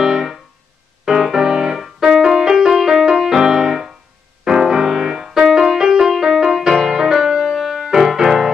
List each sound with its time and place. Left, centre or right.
0.0 s music: centre